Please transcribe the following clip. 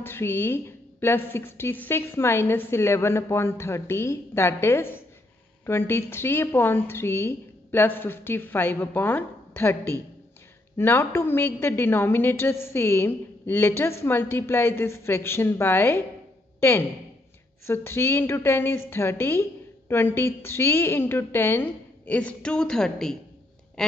3 plus 66 minus 11 upon 30, that is 23 upon 3 plus 55 upon 30. Now to make the denominator same, let us multiply this fraction by 10. So 3 into 10 is 30, 23 into 10 is 230.